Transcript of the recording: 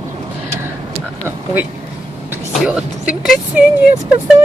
Ой, трясет, землетрясение, спасай!